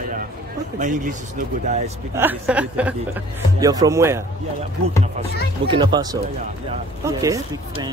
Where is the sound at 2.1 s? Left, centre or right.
Centre.